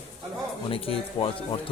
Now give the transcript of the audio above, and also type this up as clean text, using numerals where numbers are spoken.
অনেকে অর্থ।